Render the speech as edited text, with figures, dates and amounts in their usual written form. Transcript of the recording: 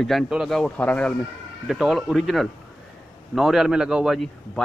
जेंटो लगा हुआ 18 रियाल में। डेटॉल ओरिजिनल 9 रियाल में लगा हुआ जी।